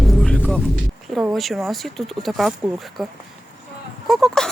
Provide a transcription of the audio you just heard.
Курка. Короче, у нас є тут отака курка. Ко-ко-ко.